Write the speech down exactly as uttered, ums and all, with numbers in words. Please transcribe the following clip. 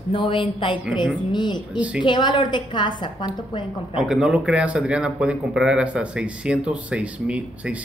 noventa y tres mil. ¿Y Sí. qué valor de casa? ¿Cuánto pueden comprar? Aunque no lo creas, Adriana, pueden comprar hasta seiscientos seis mil.